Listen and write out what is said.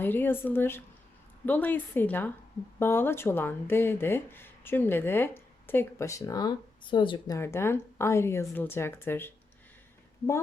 Ayrı yazılır. Dolayısıyla bağlaç olan D de cümlede tek başına sözcüklerden ayrı yazılacaktır.